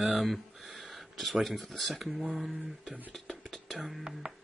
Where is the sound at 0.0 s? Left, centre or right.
Centre.